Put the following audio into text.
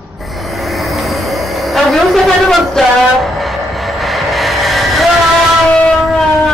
And we also found a monster.